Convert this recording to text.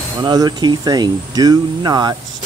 One other key thing, do not